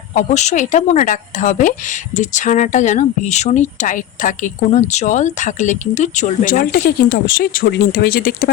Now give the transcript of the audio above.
অবশ্যই এটা মনে রাখতে হবে যে ছানাটা যেন ভীষণই টাইট থাকে, কোনো জল থাকলে কিন্তু চলবে না। জলটাকে কিন্তু অবশ্যই ঝরিয়ে নিতে হবে। এই যে দেখতে।